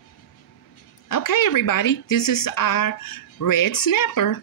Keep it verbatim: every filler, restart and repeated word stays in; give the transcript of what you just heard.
Okay, everybody, this is our red snapper.